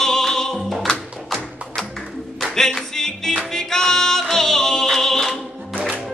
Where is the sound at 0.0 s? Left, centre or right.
Centre.